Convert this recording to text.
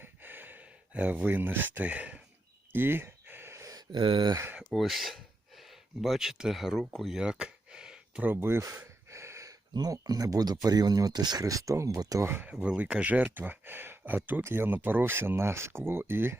винести. І ось, бачите, руку як пробив. Ну, не буду порівнювати з хрестом, бо то велика жертва. А тут я напоровся на скло і